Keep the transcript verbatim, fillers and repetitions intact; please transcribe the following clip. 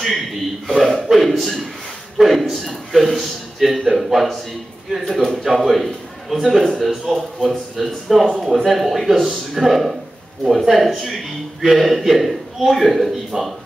距离，呃，不，位置，位置跟时间的关系，因为这个不叫位移，我这个只能说，我只能知道说我在某一个时刻，我在距离原点多远的地方。